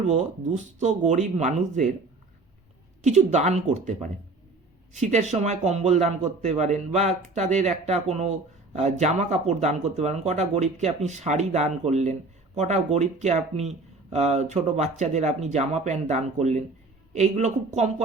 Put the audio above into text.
দুস্থ গরিব মানুষদের কিছু দান করতে পারেন। শীতের সময় কম্বল দান করতে পারেন, বা তাদের একটা কোনো জামা কাপড় দান করতে পারেন। কটা গরিবকে আপনি শাড়ি দান করলেন, কটা গরিবকে আপনি ছোট বাচ্চাদের আপনি জামা প্যান্ট দান করলেন। এইগুলো খুব কম।